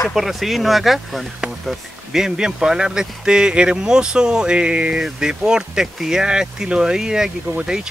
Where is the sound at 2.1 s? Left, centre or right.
Centre.